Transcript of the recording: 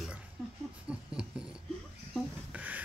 La.